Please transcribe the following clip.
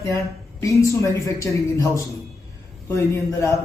ત્યાં ટીન્સનું manufacturing in house હોય, તો એની અંદર આ.